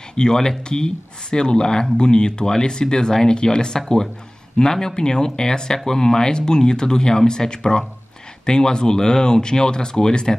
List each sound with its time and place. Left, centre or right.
0.1 s speech: left